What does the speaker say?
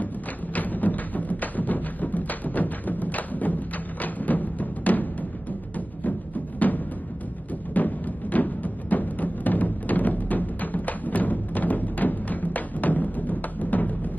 (no speech)